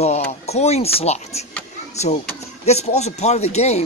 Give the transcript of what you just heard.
coin slot. So that's also part of the game.